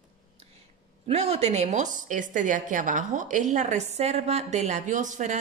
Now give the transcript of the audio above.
Luego tenemos este de aquí abajo, es la Reserva de la Biosfera